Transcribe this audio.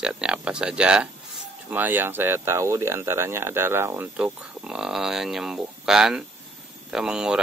Khasiatnya apa saja. Cuma yang saya tahu diantaranya adalah untuk menyembuhkan atau mengurangi.